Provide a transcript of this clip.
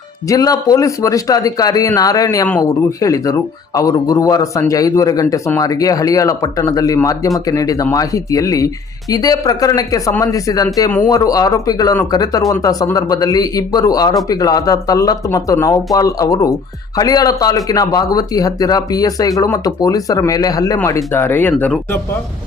ಜಿಲ್ಲಾ ಪೊಲೀಸ್ ವರಿಷ್ಠಾಧಿಕಾರಿ ನಾರಾಯಣ್ ಎಂ ಅವರು ಹೇಳಿದರು. ಅವರು ಗುರುವಾರ ಸಂಜೆ 5:30 ಗಂಟೆ ಸುಮಾರಿಗೆ ಹಳಿಯಾಳ ಪಟ್ಟಣದಲ್ಲಿ ಮಾಧ್ಯಮಕ್ಕೆ ನೀಡಿದ ಮಾಹಿತಿಯಲ್ಲಿ, ಇದೇ ಪ್ರಕರಣಕ್ಕೆ ಸಂಬಂಧಿಸಿದಂತೆ ಮೂವರು ಆರೋಪಿಗಳನ್ನು ಕರೆತರುವಂತಹ ಸಂದರ್ಭದಲ್ಲಿ ಇಬ್ಬರು ಆರೋಪಿಗಳಾದ ತಲ್ಲತ್ ಮತ್ತು ನವಪಾಲ್ ಅವರು ಹಳಿಯಾಳ ತಾಲೂಕಿನ ಭಾಗವತಿ ಹತ್ತಿರ ಪಿಎಸ್ಐಗಳು ಮತ್ತು ಪೊಲೀಸರ ಮೇಲೆ ಹಲ್ಲೆ ಮಾಡಿದ್ದಾರೆ ಎಂದರು. ಸಿದ್ದಪ್ಪ.